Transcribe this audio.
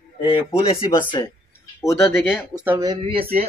Full AC bus है। उधर देखें उस तरफ भी एसी है।